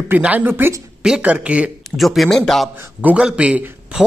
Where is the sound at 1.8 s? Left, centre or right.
Centre.